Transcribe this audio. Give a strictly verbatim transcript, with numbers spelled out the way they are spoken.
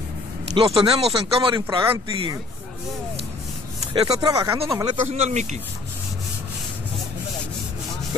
Los tenemos en cámara infraganti. Está trabajando, nomás le está haciendo el Mickey.